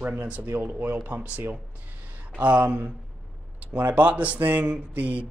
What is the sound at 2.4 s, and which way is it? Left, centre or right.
Speech, right.